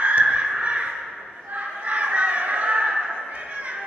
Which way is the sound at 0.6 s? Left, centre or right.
Right.